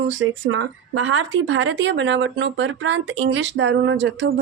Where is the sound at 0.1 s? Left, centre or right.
Right.